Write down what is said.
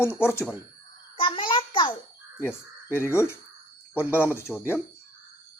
ഒന്ന് ഉറച്ചു പറയൂ. Kamala Kaul. Yes, very good. ഒൻപതാമത്തെ ചോദ്യം.